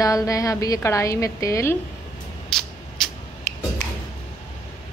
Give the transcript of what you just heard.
डाल रहे हैं अभी ये कढ़ाई में तेल।